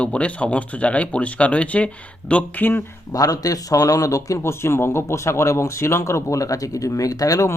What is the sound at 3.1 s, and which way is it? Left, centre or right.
Speech, left.